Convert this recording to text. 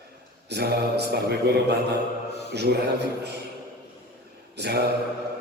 Za zmarłego Romana Żurawicz, za